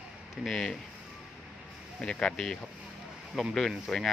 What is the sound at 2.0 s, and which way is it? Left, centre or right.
Speech, centre.